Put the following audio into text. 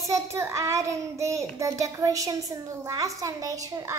Said to add in the decorations in the last, and I should